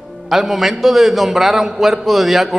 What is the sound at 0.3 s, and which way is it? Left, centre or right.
A man's voice, centre.